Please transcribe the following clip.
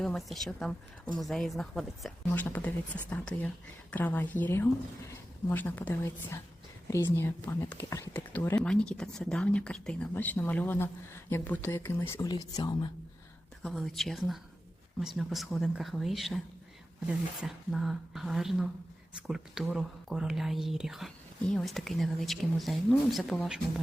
Дивимося, що там у музеї знаходиться. Можна подивитися статую краля Їрігу, можна подивитися різні пам'ятки архітектури. Манікіта — це давня картина, бач, намальована як будто якимись олівцями. Така величезна. Ось ми по сходинках вийшли. Подивіться на гарну скульптуру короля Їріха. І ось такий невеличкий музей. Ну, це по вашому.